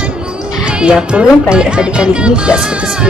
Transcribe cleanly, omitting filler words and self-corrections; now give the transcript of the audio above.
Biarpun perayaan pada kali ini tidak seperti sebelum.